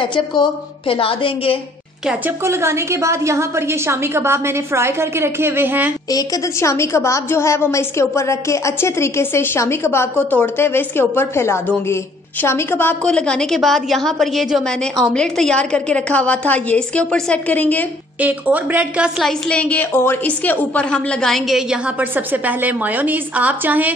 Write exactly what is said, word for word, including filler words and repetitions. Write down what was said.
Ketchup को फैला देंगे। केचप को लगाने के बाद यहाँ पर ये शामी कबाब मैंने फ्राई करके रखे हुए हैं। एक अदद शामी कबाब जो है वो मैं इसके ऊपर रख के अच्छे तरीके से शामी कबाब को तोड़ते हुए इसके ऊपर फैला दूंगी। शामी कबाब को लगाने के बाद यहाँ पर ये जो मैंने ऑमलेट तैयार करके रखा हुआ था ये इसके ऊपर सेट करेंगे। एक और ब्रेड का स्लाइस लेंगे और इसके ऊपर हम लगाएंगे यहाँ पर सबसे पहले मायोनीज। आप चाहें।